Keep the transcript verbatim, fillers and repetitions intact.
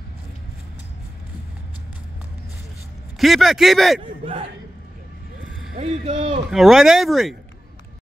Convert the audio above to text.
Keep it, keep it. There you go. All right, Avery.